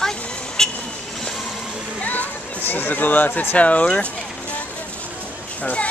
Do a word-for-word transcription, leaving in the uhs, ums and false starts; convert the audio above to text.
This is the Galata Tower.